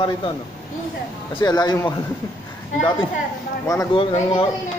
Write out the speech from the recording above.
Rito, no? Sir. Kasi ala yung mga dati, Sir, mga nag ng mga.